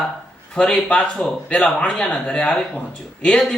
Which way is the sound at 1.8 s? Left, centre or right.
Centre.